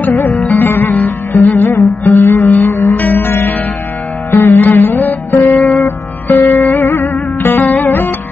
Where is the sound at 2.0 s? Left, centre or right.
Left.